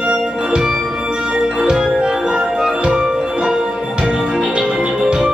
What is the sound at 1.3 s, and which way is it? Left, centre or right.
Music, centre.